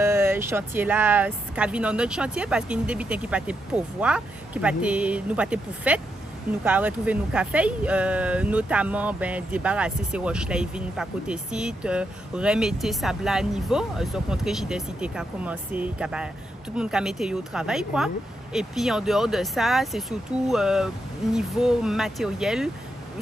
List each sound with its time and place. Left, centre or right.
0.0 s speech: centre